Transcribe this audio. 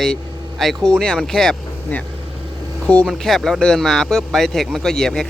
ไอ้คูเนี่ยมันแคบเนี่ย คูมันแคบแล้วเดินมาปุ๊บไบเทคมันก็เหยียบแ